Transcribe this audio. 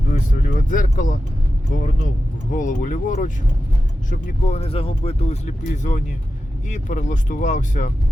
Дивився в ліве дзеркало, повернув голову ліворуч, щоб нікого не загубити у сліпій зоні, і перелаштувався.